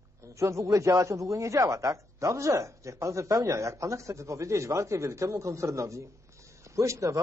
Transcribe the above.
Czy on w ogóle działa, czy on w ogóle nie działa, tak? Dobrze, niech pan wypełnia. Jak pan chce wypowiedzieć walkę wielkiemu koncernowi, pójść na